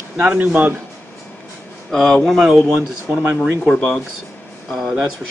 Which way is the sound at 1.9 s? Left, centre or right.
Centre.